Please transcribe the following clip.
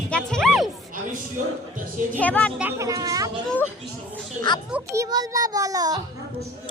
ঠিক আছে গাইস, এবার দেখেন আমার আব্বু। আব্বু কি বলবা বলো।